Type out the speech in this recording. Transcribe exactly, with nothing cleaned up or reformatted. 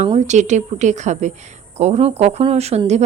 আঙুল চেটে পুটে খাবে। কখনো কখনো সন্ধে।